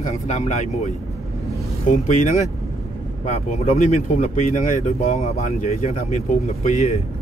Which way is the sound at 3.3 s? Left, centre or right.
Left.